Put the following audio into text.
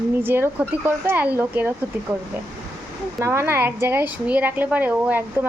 নিজেরও ক্ষতি করবে আর লোকেরও ক্ষতি করবে। না না, এক জায়গায় শুয়ে রাখলে পারে ও একদম।